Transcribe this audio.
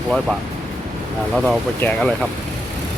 600 บาท เราไปแกะกันเลยครับ